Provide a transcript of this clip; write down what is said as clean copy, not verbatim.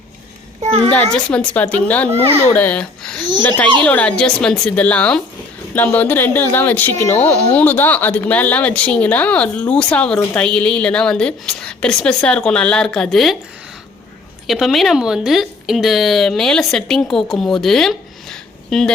இந்த அட்ஜஸ்ட்மெண்ட்ஸ் பார்த்திங்கன்னா நூலோட இந்த தையலோட அட்ஜஸ்ட்மெண்ட்ஸ் இதெல்லாம் நம்ம வந்து 2 தான் வச்சுக்கணும். 3 தான், அதுக்கு மேலெலாம் வச்சிங்கன்னா லூஸாக வரும் தையல், இல்லைன்னா வந்து பெருசு பெருசாக இருக்கும், நல்லா இருக்காது. எப்போவுமே நம்ம வந்து இந்த மேலே செட்டிங் கோக்கும் போது இந்த